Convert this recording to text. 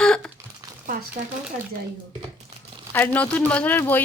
5 টাকা হোক আর যাই হোক। আর নতুন বছরের বই।